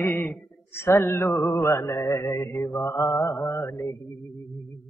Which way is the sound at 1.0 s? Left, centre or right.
Left.